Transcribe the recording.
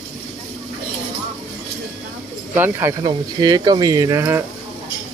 ร้านขายขนมเค้กก็มีนะฮะ